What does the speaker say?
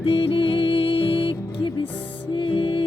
Delik gibisin.